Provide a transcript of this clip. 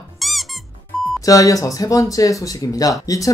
자, 이어서 세 번째 소식입니다.